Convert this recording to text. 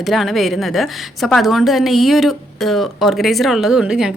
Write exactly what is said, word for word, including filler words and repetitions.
ഇതിലാണ് വരുന്നത്. സോ അപ്പോൾ അതുകൊണ്ട് തന്നെ ഈ ഒരു ഓർഗനൈസർ ഉള്ളതുകൊണ്ട് ഞങ്ങൾക്ക്.